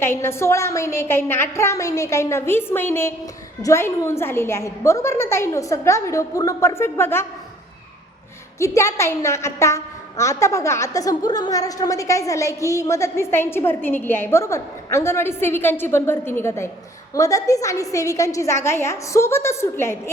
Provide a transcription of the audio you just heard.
काहींना 16 महिने, काहींना 18 महिने, काहींना 20 महिने जॉईन होऊन झालेले आहेत, बरोबर ना ताईंनो? सगळा व्हिडिओ पूर्ण परफेक्ट बघा की त्या ताईंना आता आता बघा, आता संपूर्ण महाराष्ट्रामध्ये काय झालंय की मदतनीस ताईंची भरती निघली आहे, बरोबर? अंगणवाडी सेविकांची पण भरती निघत आहे. मदतनीस आणि सेविकांची जागा या सोबतच सुटल्या आहेत.